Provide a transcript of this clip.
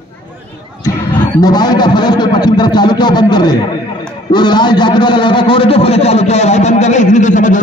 Mobile का flash कोई पश्चिम तरफ चालू किया, बंद कर रहे हैं। वो लाल जैकेट वाला लड़का कौन है जो फ्लैश चालू किया है भाई, बंद कर रहे हैं। इतनी तो समझ।